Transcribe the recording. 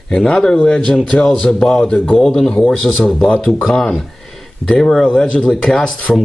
Another legend tells about the golden horses of Batu Khan. They were allegedly cast from